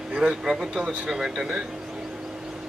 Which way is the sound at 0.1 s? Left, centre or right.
Right.